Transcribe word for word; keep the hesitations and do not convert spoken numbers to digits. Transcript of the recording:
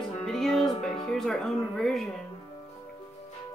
And videos, but here's our own version.